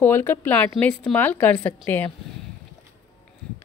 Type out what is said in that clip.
खोलकर प्लांट में इस्तेमाल कर सकते हैं।